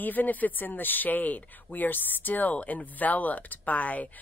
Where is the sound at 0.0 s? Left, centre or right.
Left.